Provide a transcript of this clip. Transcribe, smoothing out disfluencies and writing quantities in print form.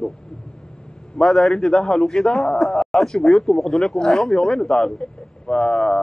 ما دايرين تدهلوا كده، امشوا بيوتكم وخذوا لكم يوم يومين وتعالوا.